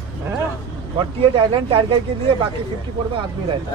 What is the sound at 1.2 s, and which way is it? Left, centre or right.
Speech, centre.